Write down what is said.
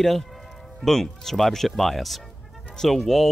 Boom, survivorship bias. So